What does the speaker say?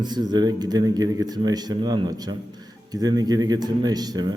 Sizlere gideni geri getirme işlemini anlatacağım. Gideni geri getirme işlemi.